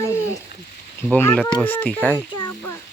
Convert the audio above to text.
बोंबलत बसती काय?